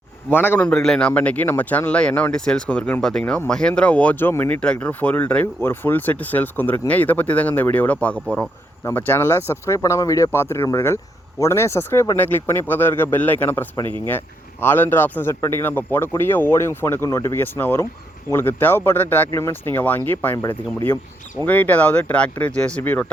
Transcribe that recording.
வணக்கம் நண்பர்களே, நம்ம இன்றைக்கி நம்ம சேனலில் என்ன வண்டி சேல்ஸ்க்கு வந்திருக்குன்னு பார்த்தீங்கன்னா Mahindra Vocho mini tractor 4 wheel drive ஒரு ஃபுல் செட் சேல்ஸ்க்கு வந்திருக்குங்க. இதை பற்றி தாங்க இந்த வீடியோவில் பார்க்க போகிறோம். நம்ம சேனலை சப்ஸ்கிரைப் பண்ணாமல் வீடியோ பார்த்துட்டு நண்பர்கள் உடனே சப்ஸ்கிரைப் பண்ண கிளிக் பண்ணி பக்கத்தில் இருக்க பெல் ஐக்கானை ப்ரெஸ் பண்ணிக்கிங்க. ஆல் என்ற ஆப்ஷன் செட் பண்ணிட்டு நம்ம போடக்கூடிய ஓடியும் ஃபோனுக்கு நோட்டிஃபிகேஷனாக வரும். உங்களுக்கு தேவைப்படுற டிராக்டர் இம்ப்ளிமெண்ட்ஸ் நீங்கள் வாங்கி பயன்படுத்திக்க முடியும். உங்கள்கிட்ட ஏதாவது டிராக்டர், ஜேசிபி,